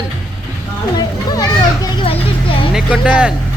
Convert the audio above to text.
Unnikuttan.